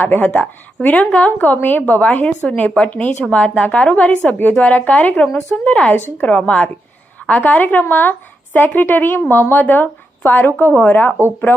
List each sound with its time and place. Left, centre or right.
0.0 s a woman's voice: left